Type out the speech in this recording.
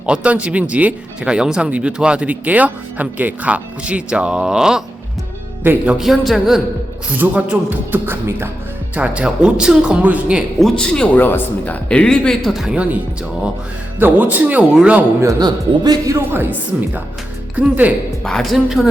어떤 집인지 제가 영상 리뷰 도와드릴게요. 함께 가보시죠. 네, 여기 현장은 구조가 좀 독특합니다. 자, 제가 5층 건물 중에 5층에 올라왔습니다. 엘리베이터 당연히 있죠. 근데 5층에 올라오면은 501호가 있습니다. 근데 맞은편에